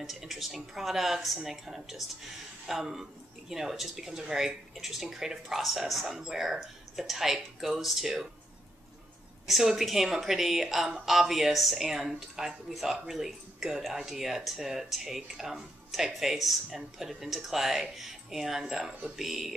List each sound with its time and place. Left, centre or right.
0.0 s speech: centre
9.5 s speech: centre